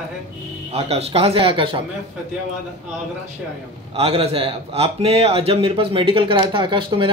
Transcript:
है। आकाश, कहाँ से आए आकाश आप? मैं फतेहाबाद आगरा से आया हूँ। आगरा से आए। आपने जब मेरे पास मेडिकल कराया था आकाश, तो मैंने